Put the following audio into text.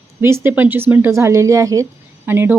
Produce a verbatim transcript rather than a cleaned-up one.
वीस ते पंचवीस मिनटं झालेली आहेत आणि ढो.